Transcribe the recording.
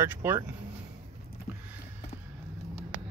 Port.